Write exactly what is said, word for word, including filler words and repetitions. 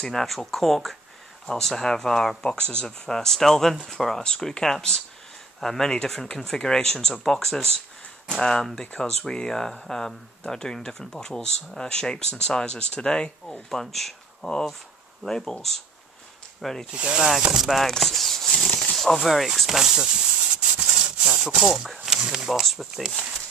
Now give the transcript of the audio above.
Natural cork. I also have our boxes of uh, Stelvin for our screw caps, uh, many different configurations of boxes um, because we uh, um, are doing different bottles, uh, shapes and sizes today. A whole bunch of labels ready to go. Bags and bags of very expensive natural cork embossed with the